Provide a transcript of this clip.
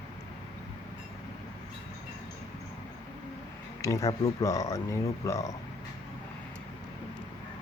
นี่ครับรูปหล่ออันนี้รูปหล่อ